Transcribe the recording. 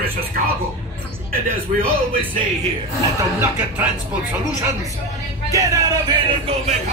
Precious cargo. And as we always say here at Omnaka Transport Solutions, get out of here and go make